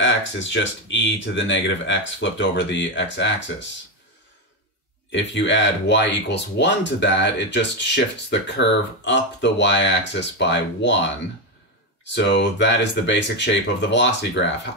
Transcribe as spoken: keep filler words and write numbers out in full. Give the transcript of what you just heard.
X is just e to the negative x flipped over the x-axis. If you add y equals one to that, it just shifts the curve up the y-axis by one. So that is the basic shape of the velocity graph.